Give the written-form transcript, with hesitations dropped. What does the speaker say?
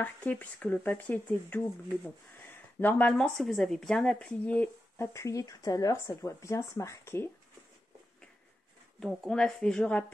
Marqué puisque le papier était double, mais bon. Normalement, si vous avez bien appuyé tout à l'heure, ça doit bien se marquer. Donc, on a fait, je rappelle,